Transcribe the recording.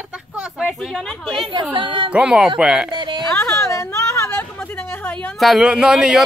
Cosas. Pues si yo no entiendo. ¿Cómo pues? Ajá, a ver, no, a ver cómo tienen eso. Yo no. Salud, no, ni yo.